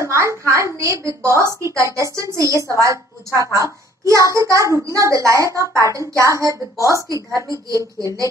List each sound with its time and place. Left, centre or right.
0.0 s a woman's voice: right
1.4 s a woman's voice: left
1.9 s a woman's voice: right